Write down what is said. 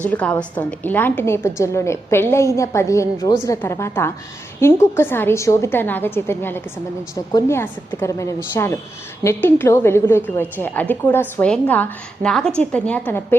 రోజులు కావస్తోంది. ఇలాంటి నేపథ్యంలోనే పెళ్ళయిన 15 రోజుల తర్వాత ఇంకొకసారి శోభిత నాగ చైతన్యాలకు సంబంధించిన కొన్ని ఆసక్తికరమైన విషయాలు నెట్టింట్లో వెలుగులోకి వచ్చాయి. అది కూడా స్వయంగా నాగ చైతన్య తన